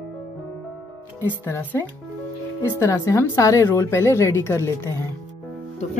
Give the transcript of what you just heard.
इस तरह से हम सारे रोल पहले रेडी कर लेते हैं। तो।